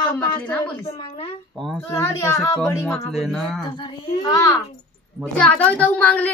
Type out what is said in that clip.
कम मत लेना बोलिस। 501 रुपये से कम मत लेना। हाँ। मतलब ज्यादा हो तो मांग ले।